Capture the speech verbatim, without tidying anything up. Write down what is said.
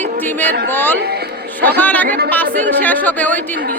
টিমের বল সবার আগে পাসিং শেষ হবে, ওই টিম।